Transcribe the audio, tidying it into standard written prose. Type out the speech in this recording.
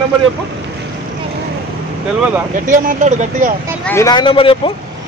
Number చెప్పు. తెలియదా? గట్టిగా మాట్లాడు, గట్టిగా. మీ నాయన నెంబర్ చెప్పు.